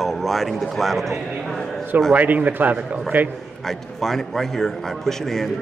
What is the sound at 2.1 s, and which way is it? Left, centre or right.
A man's voice, right.